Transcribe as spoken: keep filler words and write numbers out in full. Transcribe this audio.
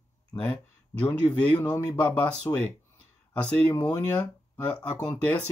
né? De onde veio o nome Babá Sué. A cerimônia acontece.